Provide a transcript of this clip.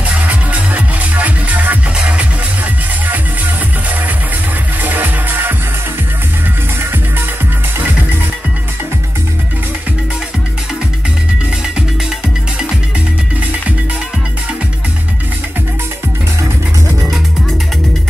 (no speech)